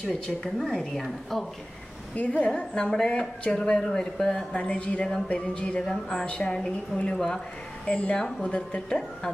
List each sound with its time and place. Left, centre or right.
0.0 s a woman's voice: centre
2.1 s speech: left